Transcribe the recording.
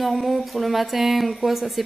Normaux pour le matin ou quoi, ça c'est